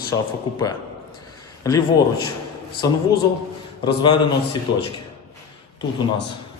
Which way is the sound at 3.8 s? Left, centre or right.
Centre.